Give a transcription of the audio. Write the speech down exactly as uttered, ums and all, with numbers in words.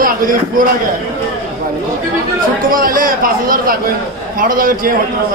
আগে শুক্রবার আগে শুক্রবার আইলে পাঁচ হাজার যাবে, ভাড়া যাবে।